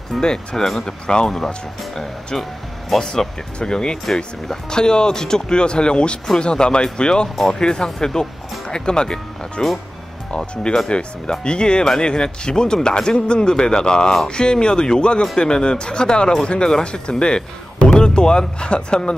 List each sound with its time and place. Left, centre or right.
0.1 s speech: centre
1.0 s speech: left
3.0 s speech: centre
3.5 s speech: left
4.0 s speech: centre
4.6 s speech: left
17.9 s music: left
18.6 s speech: left